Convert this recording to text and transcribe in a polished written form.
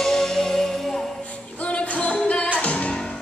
You're gonna come back.